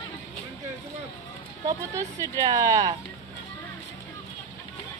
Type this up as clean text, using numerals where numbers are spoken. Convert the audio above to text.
Kau putus sudah.